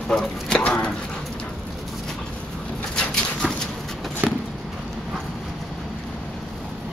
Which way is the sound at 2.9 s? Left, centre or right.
Centre.